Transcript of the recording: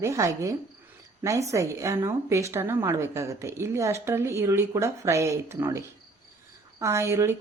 ಹಾಗೆ ನೈಸಾಗಿ ನಾವು ಪೇಸ್ಟನ್ನು ಮಾಡಬೇಕಾಗುತ್ತೆ. ಇಲ್ಲಿ ಅಷ್ಟರಲ್ಲಿ ಈರುಳ್ಳಿ ಕೂಡ ಫ್ರೈ ಆಯಿತು ನೋಡಿ. ಆ ಈರುಳ್ಳಿ.